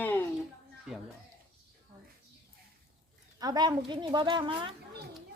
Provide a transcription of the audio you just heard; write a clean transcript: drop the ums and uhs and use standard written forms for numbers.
เปรี้ยวอยู่ เอาแบงบ่กินนี่บ่แบงมา